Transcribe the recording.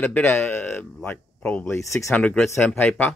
A bit of like probably 600 grit sandpaper.